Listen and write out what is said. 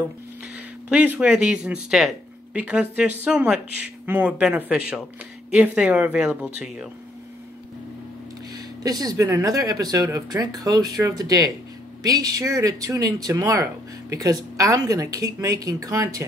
Please wear these instead, because they're so much more beneficial if they are available to you. This has been another episode of Drink Coaster of the Day. Be sure to tune in tomorrow, because I'm going to keep making content.